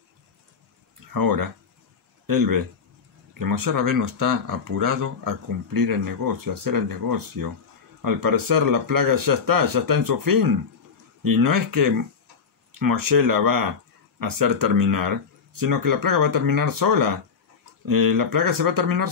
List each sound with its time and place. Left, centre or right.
1.1 s a man's voice: right